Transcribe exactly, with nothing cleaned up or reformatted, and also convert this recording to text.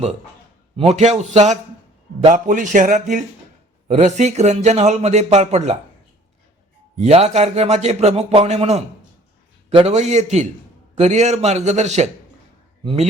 मोठ्या उत्साहात दापोली शहरातील रसिक रंजन हॉलमध्ये पार पडला. या कार्यक्रमाचे प्रमुख पाहुणे म्हणून कडवई येथील करिअर मार्गदर्शक मिलिंद.